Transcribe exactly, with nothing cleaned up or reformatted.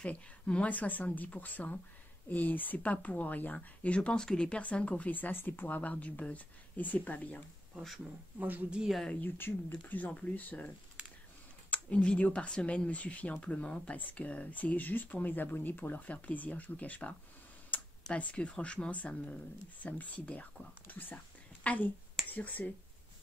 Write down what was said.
Fait moins soixante-dix pour cent et c'est pas pour rien. Et je pense que les personnes qui ont fait ça, c'était pour avoir du buzz. Et c'est pas bien, franchement. Moi, je vous dis, euh, YouTube, de plus en plus, euh, une vidéo par semaine me suffit amplement parce que c'est juste pour mes abonnés, pour leur faire plaisir, je vous cache pas. Parce que franchement, ça me, ça me sidère, quoi, tout ça. Allez, sur ce.